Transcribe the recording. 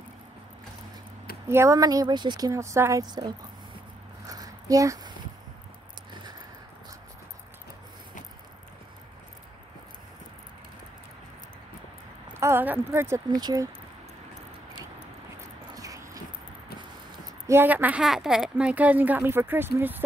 Yeah, one of my neighbors just came outside, so yeah. Oh, I got birds up in the tree. Yeah, I got my hat that my cousin got me for Christmas.